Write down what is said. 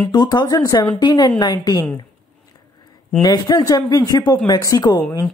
In 2017 and 19, National Championship of Mexico in